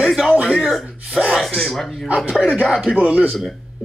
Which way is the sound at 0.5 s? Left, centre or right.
Centre.